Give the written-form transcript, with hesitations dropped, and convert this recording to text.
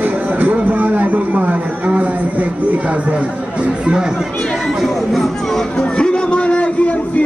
Big up all I big man and all I spectators them. Yeah. Big up all I game.